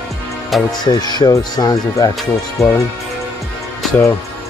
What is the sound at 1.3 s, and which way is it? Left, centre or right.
Speech, left.